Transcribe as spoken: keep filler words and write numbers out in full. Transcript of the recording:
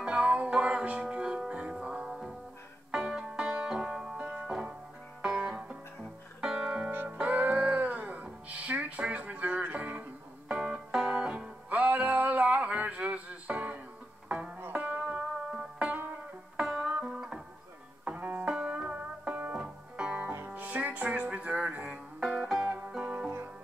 Know where she could be found. Well, she treats me dirty, but I love her just the same. She treats me dirty.